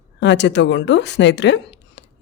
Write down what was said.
ಆಚೆ ತಗೊಂಡು ಸ್ನೇಹಿತರೆ.